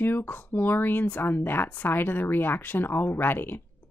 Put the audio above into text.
Two chlorines on that side of the reaction already.